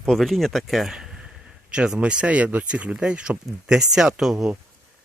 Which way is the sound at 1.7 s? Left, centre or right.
Right.